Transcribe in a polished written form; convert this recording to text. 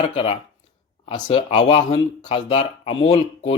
करा, असं आवाहन खासदार अमोल कोल्हे.